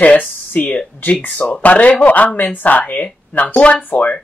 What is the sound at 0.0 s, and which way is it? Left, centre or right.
Speech, left.